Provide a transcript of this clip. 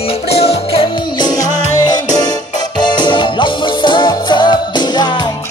เปรี้ยวเค็มยังไง ลองมา search search ดูได้